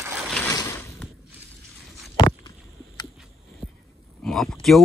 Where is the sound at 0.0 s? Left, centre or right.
Centre.